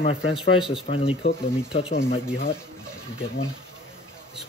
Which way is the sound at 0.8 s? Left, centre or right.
Left.